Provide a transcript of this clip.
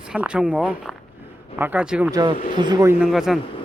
산청모 아까 지금 저 부수고 있는 것은.